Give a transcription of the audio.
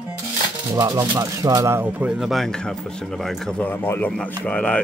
Will that lump that straight out or put it in the bank? I'll put it in the bank. I thought that might lump that straight out.